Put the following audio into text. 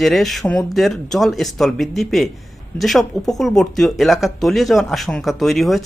জেরে সমুদ্রের জল স্তর বৃদ্ধি পেয়ে যেসব উপকূলবর্তী এলাকা তলিয়ে যাওয়ার আশঙ্কা তৈরি হয়েছে।